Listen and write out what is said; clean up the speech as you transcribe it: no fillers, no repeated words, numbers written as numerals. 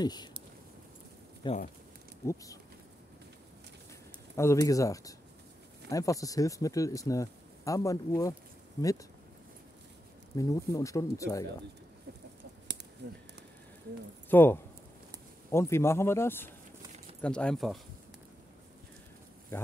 Nicht. Ja, ups. Also wie gesagt, einfachstes Hilfsmittel ist eine Armbanduhr mit Minuten- und Stundenzeiger. So, und wie machen wir das? Ganz einfach.